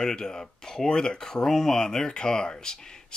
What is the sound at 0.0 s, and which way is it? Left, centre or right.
Speech, centre.